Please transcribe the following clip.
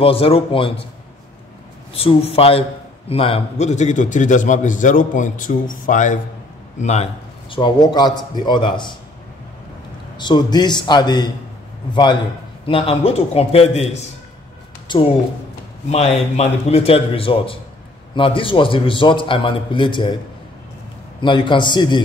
Us 0.259. I'm going to take it to 3 decimal places, 0.259. So I work out the others. So these are the value. Now I'm going to compare this to my manipulated result. Now this was the result I manipulated. Now you can see this.